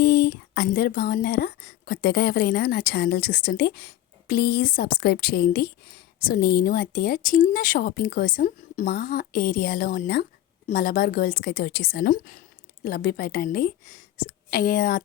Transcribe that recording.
అందరు బాగున్నారా? కొత్తగా ఎవరైనా నా ఛానల్ చూస్తుంటే ప్లీజ్ సబ్స్క్రైబ్ చేయండి. సో నేను అత్తయ్య చిన్న షాపింగ్ కోసం మా ఏరియాలో ఉన్న మలబార్ గర్ల్స్కి అయితే వచ్చేసాను. లబ్బిపేట అండి.